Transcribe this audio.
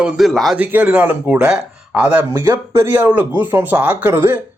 வந்து லாஜிக்கே இல்லைனாலும் கூட அதை மிகப்பெரிய அளவில் கூஸ் பம்ப்ஸ் ஆக்குறது.